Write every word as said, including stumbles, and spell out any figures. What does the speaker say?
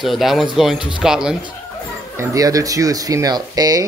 So that one's going to Scotland, and the other two is female A.